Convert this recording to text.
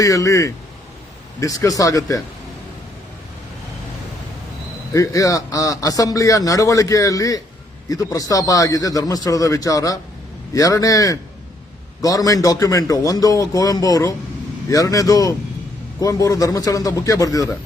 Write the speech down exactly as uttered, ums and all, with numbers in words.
ಯಲ್ಲಿ ಡಿಸ್ಕಸ್ ಆಗುತ್ತೆ. ಈ- ಈ, ಆ, ಅಸೆಂಬ್ಲಿಯ ನಡವಳಿಕೆಯಲ್ಲಿ ಇದು ಪ್ರಸ್ತಾಪ ಆಗಿದೆ ಧರ್ಮಸ್ಥಳದ ವಿಚಾರ. ಎರಡನೇ ಗವರ್ಮೆಂಟ್ ಡಾಕ್ಯುಮೆಂಟ್, ಒಂದು ಕುವೆಂಪು ಅವರು, ಎರಡನೇದು ಕುವೆಂಪು ಅವರು ಧರ್ಮಸ್ಥಳ ಅಂತ ಬುಕ್ಕೇ ಬರೆದಿದ್ದಾರೆ.